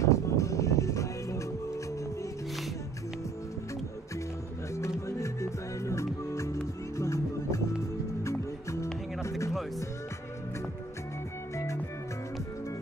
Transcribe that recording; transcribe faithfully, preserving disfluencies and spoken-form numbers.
Hanging up the clothes.